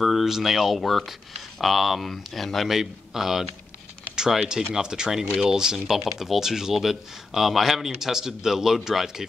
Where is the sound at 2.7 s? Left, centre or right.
Centre.